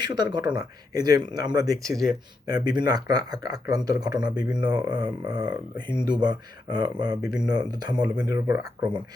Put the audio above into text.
সহিংসতার ঘটনা, এই যে আমরা দেখছি যে বিভিন্ন আক্রান্তের ঘটনা, বিভিন্ন হিন্দু বা বিভিন্ন ধর্মাবলম্বীদের উপর আক্রমণ।